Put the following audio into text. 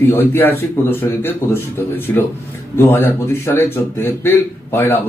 ঐতিহাসিক প্রদর্শনীতে প্রদর্শিত হয়েছিল। 2025 সালের 14 এপ্রিল পয়লা।